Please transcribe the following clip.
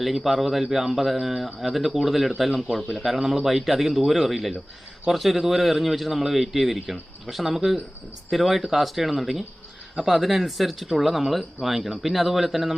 അല്ലെങ്കിൽ ഇപ്പോൾ 60 LB 50 അതിന്റെ കൂടുതൽ എടുത്താലും നമുക്ക് കുഴപ്പമില്ല. കാരണം നമ്മൾ ബൈറ്റ് അധികം ദൂരം എറിയില്ലല്ലോ, കുറച്ചൊരു ദൂരം എറിഞ്ഞ് വെച്ചിട്ട് നമ്മൾ വെയിറ്റ് ചെയ്തിരിക്കണം. പക്ഷെ നമുക്ക് സ്ഥിരമായിട്ട് കാസ്റ്റ് ചെയ്യണമെന്നുണ്ടെങ്കിൽ അപ്പോൾ അതിനനുസരിച്ചിട്ടുള്ള നമ്മൾ വാങ്ങിക്കണം. പിന്നെ അതുപോലെ തന്നെ.